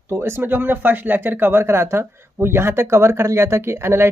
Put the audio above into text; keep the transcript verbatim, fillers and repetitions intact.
तो इसमें जो हमने first lecture cover करा था वो यहाँ तक कवर कर लिया था कि।